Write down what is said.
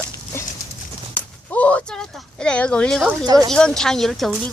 오, 잘랐다. 일단 여기 올리고 이건 그냥 이렇게 올리고.